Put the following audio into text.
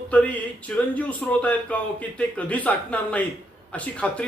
तरी चिरंजीव स्रोत आहेत का हो, की ते कधीच आटणार नाहीत अशी खात्री?